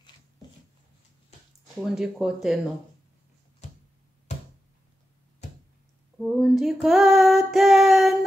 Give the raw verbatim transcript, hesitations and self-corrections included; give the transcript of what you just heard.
Kundi koteno. Kundi koteno.